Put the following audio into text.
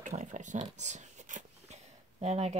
25 cents. Then I got